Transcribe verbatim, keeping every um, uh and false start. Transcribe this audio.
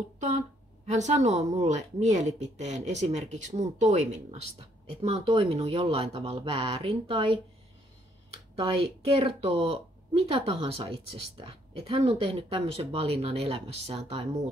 Hän sanoo mulle mielipiteen esimerkiksi mun toiminnasta, että mä oon toiminut jollain tavalla väärin tai, tai kertoo mitä tahansa itsestään. Että hän on tehnyt tämmöisen valinnan elämässään tai muuta.